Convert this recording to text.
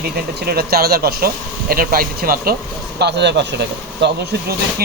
ডিজাইনটা ছিল এটা 4500, এটার প্রাইস দিচ্ছি মাত্র 5500 টাকা। তো অবশ্যই দ্রুত।